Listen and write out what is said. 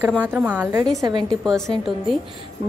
ఇక్కడ మాత్రం ఆల్రెడీ 70% ఉంది.